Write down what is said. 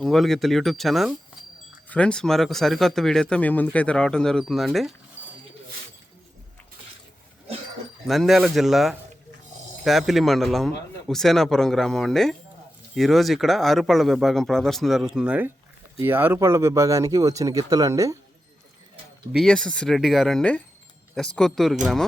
ఒంగోలు గిత్తలు YouTube channel. Friends, మరొక సరికొత్త వీడియోతో మీ ముందుకైతే రావడం జరుగుతుందండి. నంద్యాల జిల్లా ప్యాపిలి మండలం హుసేనాపురం గ్రామం అండి. ఈరోజు ఇక్కడ ఆరుపళ్ళ విభాగం ప్రదర్శన జరుగుతుంది. ఈ ఆరుపళ్ళ విభాగానికి వచ్చిన గిత్తలు అండి బిఎస్ఎస్ రెడ్డి గారండి, ఎస్కొత్తూరు గ్రామం.